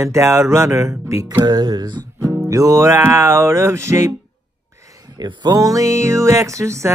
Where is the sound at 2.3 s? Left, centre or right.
Right.